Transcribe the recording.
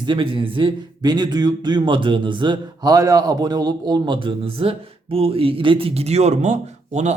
İzlemediğinizi, beni duyup duymadığınızı, hala abone olup olmadığınızı, bu ileti gidiyor mu onu.